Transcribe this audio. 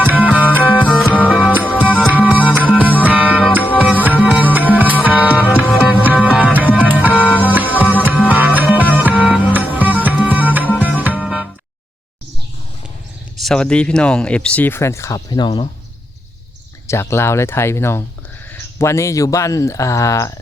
สวัสดีพี่น้อง FC แฟนคลับพี่น้องเนาะ จากลาวและไทยพี่น้อง วันนี้อยู่บ้าน